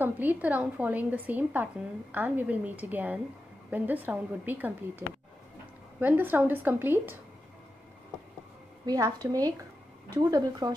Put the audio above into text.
Complete the round following the same pattern and we will meet again when this round would be completed. When this round is complete, we have to make 2 double